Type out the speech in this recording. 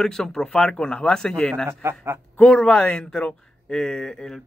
Jurickson Profar con las bases llenas, curva adentro, el